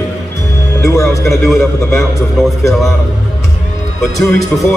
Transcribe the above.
I knew where I was going to do it, up in the mountains of North Carolina. But 2 weeks before